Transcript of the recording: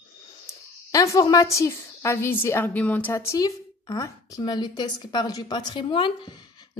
Informatif à visée argumentative, hein, كيما les textes qui parlent du patrimoine.